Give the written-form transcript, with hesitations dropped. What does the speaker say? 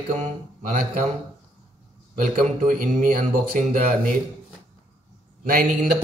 வணக்கம், welcome to Inmi unboxing the need. நான் இன்னைக்கு இந்த